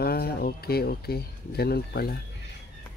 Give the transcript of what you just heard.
Ah, okay. Ganun pala.